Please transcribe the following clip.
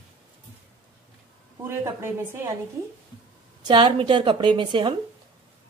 पूरे कपड़े में से यानी कि 4 मीटर कपड़े में से हम